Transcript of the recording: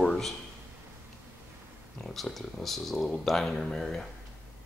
Looks like this is a little dining room area.